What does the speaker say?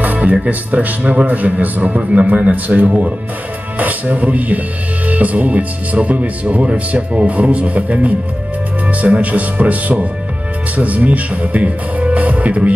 Яке страшне враження зробив на мене цей город. Все в руїнах. З вулиць зробились гори всякого грузу та каміння. Все наче спресоване, все змішане дивно. Під руїнами.